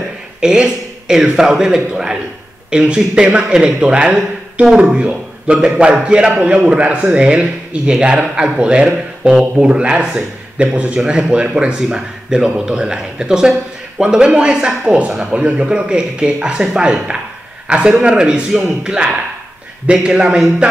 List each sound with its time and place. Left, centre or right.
0.4 s a man's voice: centre